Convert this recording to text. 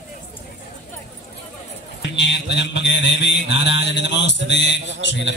త్రయంబకే దేవి నారాయణ నమోస్తుతే. శ్రీ.